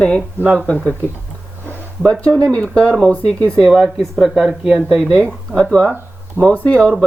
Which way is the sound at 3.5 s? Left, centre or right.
Centre.